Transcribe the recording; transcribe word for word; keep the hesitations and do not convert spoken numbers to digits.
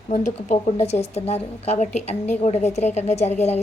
ముందుకు పోకుండా చేస్తున్నారు. కాబట్టి అన్నీ కూడా వ్యతిరేకంగా జరిగేలాగా.